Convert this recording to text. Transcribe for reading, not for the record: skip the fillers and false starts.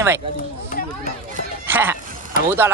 ભાઈ. ઉતાવળ.